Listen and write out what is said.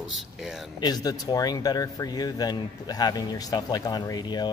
And is the touring better for you than having your stuff like on radio?